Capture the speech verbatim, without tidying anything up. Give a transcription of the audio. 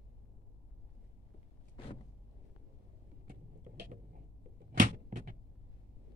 (no speech)